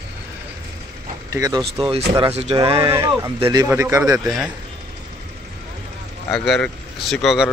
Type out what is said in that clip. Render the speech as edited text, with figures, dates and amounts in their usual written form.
ठीक है दोस्तों, इस तरह से जो है हम डिलीवरी कर देते हैं। अगर किसी को अगर।